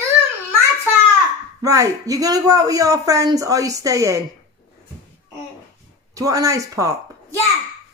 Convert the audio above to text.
Doesn't matter. Right, you're going to go out with your friends or you stay in? Do you want an ice pop? Yeah.